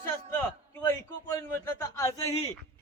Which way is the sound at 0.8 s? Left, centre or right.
Centre.